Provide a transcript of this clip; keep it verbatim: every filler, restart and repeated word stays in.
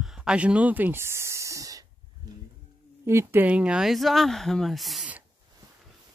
As nuvens. E tem as armas.